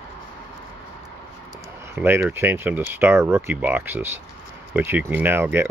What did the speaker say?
Later changed them to Star Rookie boxes, which you can now get